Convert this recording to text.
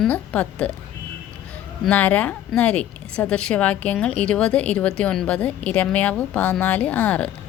1:10. നര നരി. സദൃശവാക്യങ്ങൾ 20:29, യിരെമ്യാവ് 14:6.